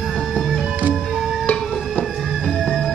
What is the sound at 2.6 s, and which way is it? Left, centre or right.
Music, centre.